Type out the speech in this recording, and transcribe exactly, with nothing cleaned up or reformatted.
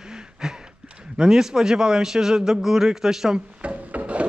No nie spodziewałem się, że do góry ktoś tam.